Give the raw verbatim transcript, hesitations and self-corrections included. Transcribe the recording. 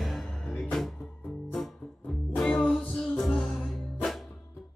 Thank you. We will survive.